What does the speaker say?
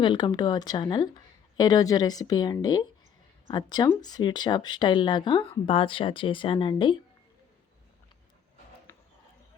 Welcome to our channel. ఈరోజు recipe అండి, అచ్చం sweet shop style లాగా బాద్షా చేశానండి.